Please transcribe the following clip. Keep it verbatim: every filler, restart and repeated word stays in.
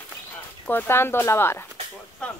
Cortando la vara. Cortando.